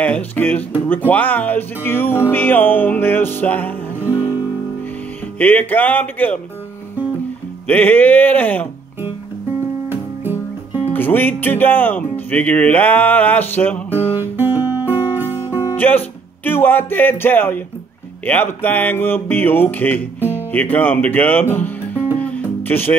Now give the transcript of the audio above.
Ask is requires that you be on their side. Here come the government, they here to help, 'cause we too dumb to figure it out ourselves. Just do what they tell you, everything will be okay. Here come the government to say.